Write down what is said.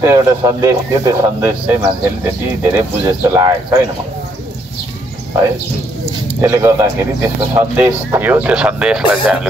त्यो एउटा सन्देश थियो, त्यो सन्देश चाहिँ मान्छेले त्यति धेरै बुझे जस्तो लागेको छैन मलाई है। त्यसले गर्दाखेरि त्यसको सन्देश थियो, त्यो सन्देशलाई चाहिँ हामीले।